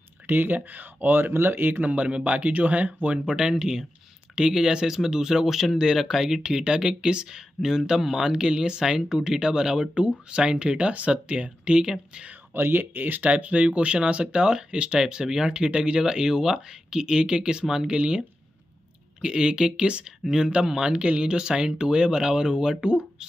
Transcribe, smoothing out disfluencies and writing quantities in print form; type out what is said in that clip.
ठीक है, और मतलब एक नंबर में, बाकी जो है वो इम्पोर्टेंट ही है। ठीक है, जैसे इसमें दूसरा क्वेश्चन दे रखा है कि थीटा के किस न्यूनतम मान के लिए साइन 2 थीटा बराबर 2 साइन थीटा सत्य है। ठीक है, और ये इस टाइप से भी क्वेश्चन आ सकता है और इस टाइप से भी। यहाँ थीटा की जगह ए होगा कि ए के किस मान के लिए, कि ए के किस न्यूनतम मान के लिए जो साइन 2a बराबर होगा 2।